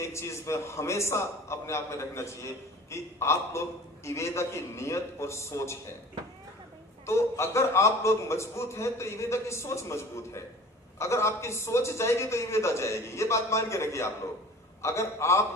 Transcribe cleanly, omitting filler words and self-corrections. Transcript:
एक चीज में हमेशा अपने आप में रखना चाहिए कि आप लोग इवेदा की नियत और सोच है। तो अगर आप लोग मजबूत हैं तो इवेदा की सोच मजबूत है। अगर आपकी सोच जाएगी तो इवेदा जाएगी, ये बात मान के रखिए आप लोग। अगर आप